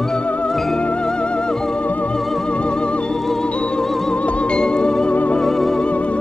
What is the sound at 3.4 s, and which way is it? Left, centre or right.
Music, left.